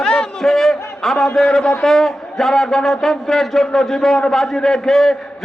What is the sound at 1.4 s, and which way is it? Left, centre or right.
A man's voice, centre.